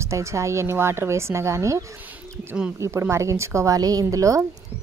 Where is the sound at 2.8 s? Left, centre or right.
Right.